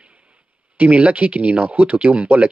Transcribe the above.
Timi lakhi kini no huthukeu mqo lakhi.